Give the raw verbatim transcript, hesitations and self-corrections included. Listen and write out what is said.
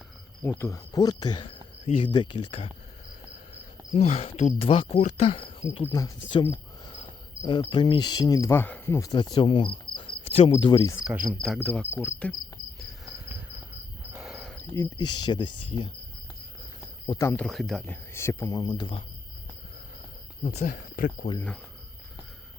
От корти, їх декілька. Ну, тут два корта, тут на в цьому е, приміщенні два, ну, в цьому, в цьому дворі, скажімо так, два корти. І, і ще десь є. Отам трохи далі, ще, по-моєму, два. Ну, це прикольно.